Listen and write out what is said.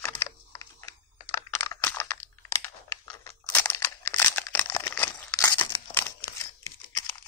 (no speech)